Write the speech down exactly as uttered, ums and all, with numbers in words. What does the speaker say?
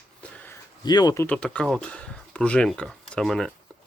Є отут отака от пружинка. Це в мене.